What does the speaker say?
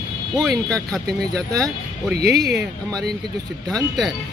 वो इनका खाते में जाता है। और यही है हमारे इनके जो सिद्धांत है।